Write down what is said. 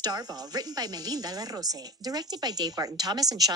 Starball, written by Melinda LaRose, directed by Dave Barton Thomas and Sean.